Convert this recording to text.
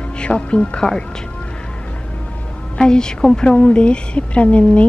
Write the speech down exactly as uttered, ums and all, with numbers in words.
Shopping cart. A gente comprou um desse pra neném.